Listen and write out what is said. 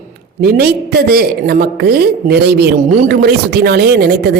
நினைத்தது நமக்கு நிறைவேறும். 3 முறை சுற்றினாலே நினைத்தது.